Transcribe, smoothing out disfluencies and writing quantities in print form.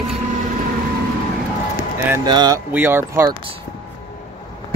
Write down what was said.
And we are parked.